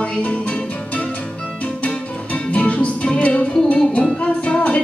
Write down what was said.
Вижу стрелку.